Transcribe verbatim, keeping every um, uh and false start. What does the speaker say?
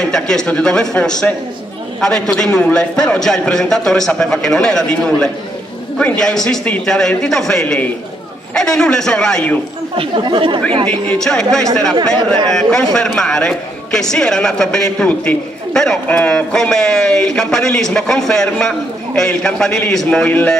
Ha chiesto di dove fosse, ha detto di Nulle, però già il presentatore sapeva che non era di Nulle, quindi ha insistito, ha detto di dov'è lei? E di Nulle sono Raiu. Quindi, cioè, questo era per eh, confermare che sì, era nato a Benetutti, però eh, come il campanilismo conferma, e il campanilismo, il